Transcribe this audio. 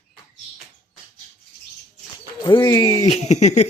Hui.